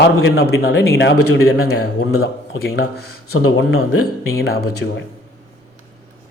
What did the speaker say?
கார்பகெடன் அப்படின்னாலே நீங்கள் ஞாபகம் வச்சுக்க வேண்டியது என்னங்க? ஒன்று தான். ஓகேங்களா? ஸோ அந்த ஒன்றை வந்து நீங்கள் ஞாபகம் வச்சுக்கோங்க.